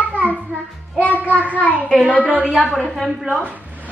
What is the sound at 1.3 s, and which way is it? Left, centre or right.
Speech, left.